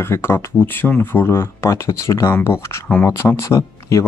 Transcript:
Տեղեկատվություն, որը պայթեցրել է ամբողջ համացանցը և։